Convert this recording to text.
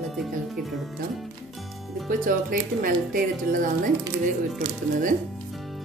വെള്ളത്തിൽ കലക്കിയിട്ട് കൊടുക്കാം. ഇതിപ്പോൾ ചോക്ലേറ്റ് മെൽറ്റ് ചെയ്തിട്ടുള്ളതാണ് ഇതിൽ ഇട്ട് കൊടുക്കുന്നത്.